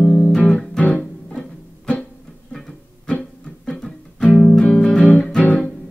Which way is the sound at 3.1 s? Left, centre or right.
Centre.